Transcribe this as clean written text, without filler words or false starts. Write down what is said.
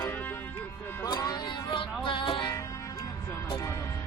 Nie wiem, czy ona była dobrze.